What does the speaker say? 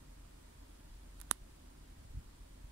(no speech)